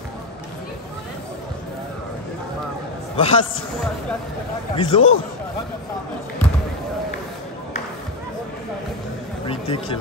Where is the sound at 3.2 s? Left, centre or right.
Centre.